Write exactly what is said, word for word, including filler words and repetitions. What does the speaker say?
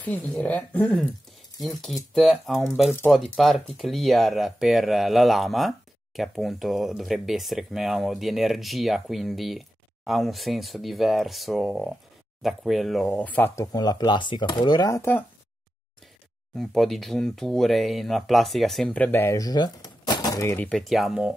Finire, il kit ha un bel po' di parti clear per la lama, che appunto dovrebbe essere, come diciamo, di energia, quindi ha un senso diverso da quello fatto con la plastica colorata. Un po' di giunture in una plastica sempre beige, ripetiamo.